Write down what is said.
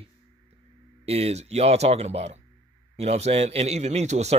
is y'all talking about him. You know what I'm saying? And even me to a certain